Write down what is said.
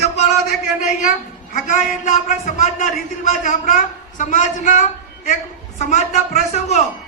પાડો છે કે એને અહીંયા હગાઈ એટલે આપણા સમાજના રીત રિવાજ, આપણા સમાજના એક સમાજના પ્રસંગો.